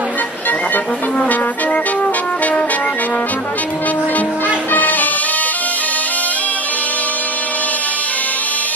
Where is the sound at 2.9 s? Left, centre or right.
Left.